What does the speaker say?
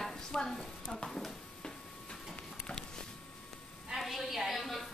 Just one. Actually, yeah, you can get.